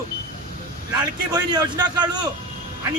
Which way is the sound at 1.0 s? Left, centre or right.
Centre.